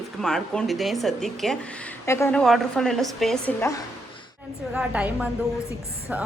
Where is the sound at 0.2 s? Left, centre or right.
Centre.